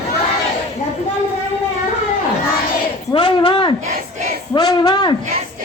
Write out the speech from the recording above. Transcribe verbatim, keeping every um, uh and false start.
లబ్ధిదారులకు నాణ్యమైన ఆహారం. We want. We want.